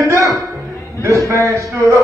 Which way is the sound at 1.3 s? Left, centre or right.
Right.